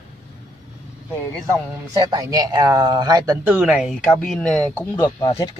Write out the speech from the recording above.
Về cái dòng xe tải nhẹ 2 tấn 4 này, cabin cũng được thiết.